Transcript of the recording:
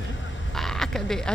Ah, cadê?